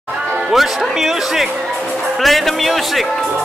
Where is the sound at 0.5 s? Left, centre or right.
Centre.